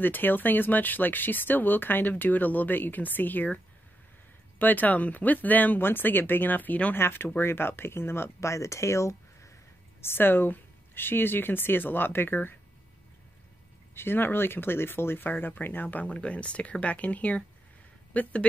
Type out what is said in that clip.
The tail thing as much. Like, she still will kind of do it a little bit, you can see here. But with them, once they get big enough, you don't have to worry about picking them up by the tail. So she, as you can see, is a lot bigger. She's not really completely fully fired up right now, but I'm going to go ahead and stick her back in here with the